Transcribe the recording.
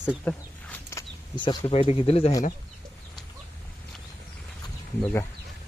शकता, ही साफसफाई तर घेतलीच आहे ना. बघा.